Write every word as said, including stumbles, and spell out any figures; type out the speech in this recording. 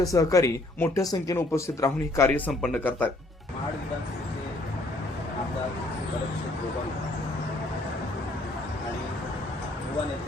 सहकारी मोठ्या संख्येने उपस्थित राहून हे कार्य संपन्न करतात. महाड विधानसभेचे आमदार श्री भरत शेठ गोगावले आणि युवा नेते.